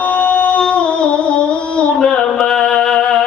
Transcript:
মা।